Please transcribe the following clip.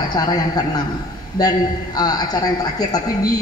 Acara yang keenam dan acara yang terakhir, tapi di